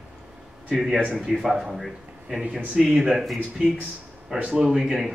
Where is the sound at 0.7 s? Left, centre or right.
Centre.